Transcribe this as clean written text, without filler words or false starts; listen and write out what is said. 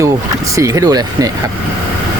ดูสีให้ดูเลยนี่ครับ